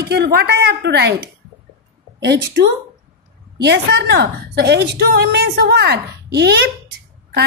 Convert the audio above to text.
What I have to write? H2? Yes or no? So H2 means what? It